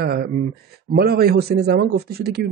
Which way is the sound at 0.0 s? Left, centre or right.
Right.